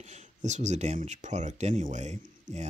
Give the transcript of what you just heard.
This was a damaged product anyway, and